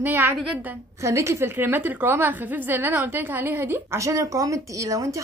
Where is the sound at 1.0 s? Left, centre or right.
Right.